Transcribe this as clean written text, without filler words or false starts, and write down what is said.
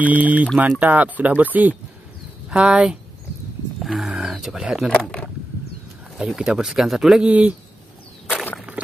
Ih, mantap, sudah bersih. Hai. Nah, coba lihat teman-teman. Ayo kita bersihkan satu lagi.